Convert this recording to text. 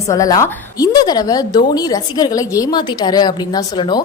சொல்லலாம். இந்த தடவை தோனி ரசிகர்களை ஏமாத்திட்டாரு அப்படின்னு தான் சொல்லணும்.